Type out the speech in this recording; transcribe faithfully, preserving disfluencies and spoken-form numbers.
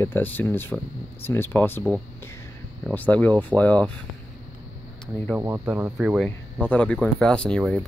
Get that as soon as, as soon as possible, or else that wheel will fly off. And you don't want that on the freeway. Not that I'll be going fast anyway.